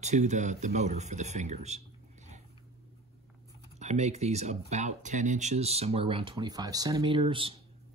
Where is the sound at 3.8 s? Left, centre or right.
Right.